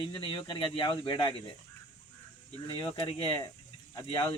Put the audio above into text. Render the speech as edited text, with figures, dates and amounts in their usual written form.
ಇಂದಿನ ಯುವಕರಿಗೆ ಅದು ಯಾವುದು ಬೇಡ ಆಗಿದೆ. ಇಂದಿನ ಯುವಕರಿಗೆ ಅದು ಯಾವುದು.